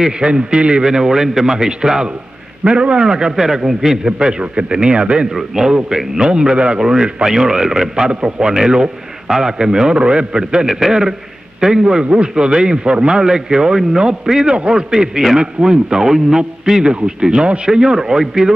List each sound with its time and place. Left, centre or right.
0.2 s a man's voice: right
0.8 s a man's voice: right
2.6 s a man's voice: right
3.0 s a man's voice: right
4.2 s a man's voice: right
5.5 s speech: centre
6.1 s a man's voice: right
6.8 s a man's voice: right
16.8 s a man's voice: right; by 18.5 s centre